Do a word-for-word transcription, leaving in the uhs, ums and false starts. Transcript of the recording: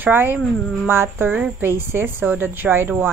Dry matter basis, so the dried one.